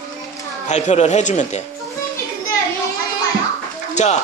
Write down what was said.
발표를 해주면 돼. 선생님, 근데 이거 가져가요? 자.